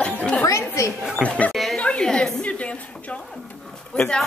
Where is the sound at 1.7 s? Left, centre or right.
Centre.